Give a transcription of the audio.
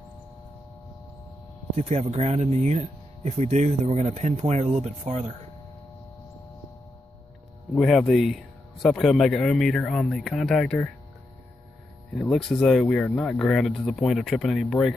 See if we have a ground in the unit. If we do, then we're going to pinpoint it a little bit farther. We have the Supco Mega Ohmmeter on the contactor, and it looks as though we are not grounded to the point of tripping any breaker.